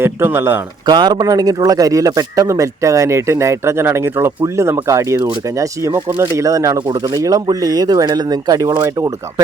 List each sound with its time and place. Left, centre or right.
0.0 s speech: right
0.9 s a man's voice: right
6.4 s speech: right
6.7 s speech: right